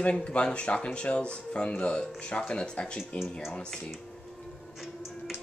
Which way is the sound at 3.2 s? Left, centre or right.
Centre.